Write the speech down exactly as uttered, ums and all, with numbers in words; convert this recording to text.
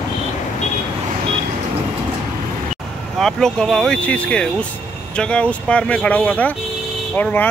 आप लोग गवाह हो इस चीज़ के, उस जगह उस पार में खड़ा हुआ था और वहाँ।